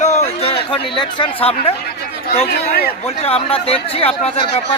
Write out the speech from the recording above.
যে এখন ইলেকশন সামনে, তবু বলছে আমরা দেখছি আপনাদের ব্যাপার।